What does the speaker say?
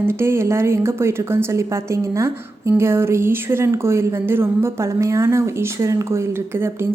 வந்துட்டு எல்லோரும் எங்கே போயிட்டுருக்கோம்னு சொல்லி பார்த்தீங்கன்னா, இங்கே ஒரு ஈஸ்வரன் கோயில் வந்து ரொம்ப பழமையான ஈஸ்வரன் கோயில் இருக்குது அப்படின்னு.